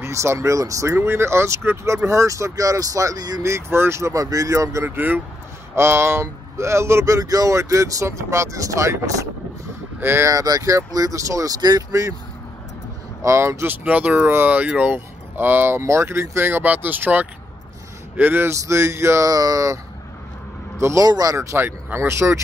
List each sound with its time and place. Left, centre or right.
0.0 s speech: right
3.4 s speech: right
4.8 s speech: right
9.9 s speech: right
10.3 s speech: right
11.9 s speech: right
13.2 s speech: right
13.8 s a man's voice: right
21.0 s speech: right